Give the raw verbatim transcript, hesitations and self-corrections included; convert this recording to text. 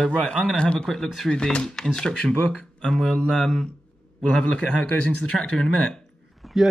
Right, I'm gonna have a quick look through the instruction book and we'll, um, we'll have a look at how it goes into the tractor in a minute. Yeah,